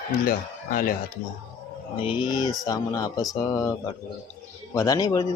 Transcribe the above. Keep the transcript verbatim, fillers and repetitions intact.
લ્યો, આ લ્યો હાથમાં. એ સામાન આપે છે કાઢવું વધારે નહીં પડતી.